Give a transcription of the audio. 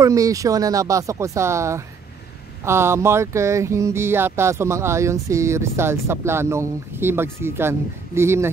Information na nabasa ko sa marker, hindi yata sumang-ayon si Rizal sa planong himagsikan, lihim na.